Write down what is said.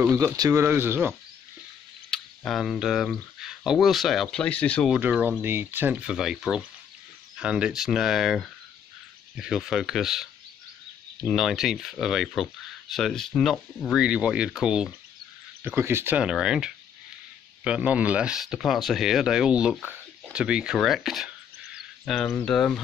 But we've got two of those as well. And I will say I placed this order on the 10th of April, and it's now, if you'll focus, 19th of April. So it's not really what you'd call the quickest turnaround, but nonetheless the parts are here, they all look to be correct, and